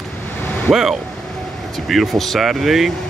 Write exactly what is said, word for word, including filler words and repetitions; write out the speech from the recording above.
Well, it's a beautiful Saturday.